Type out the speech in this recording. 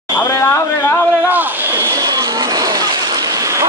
¡Ábrela, ábrela, ábrela!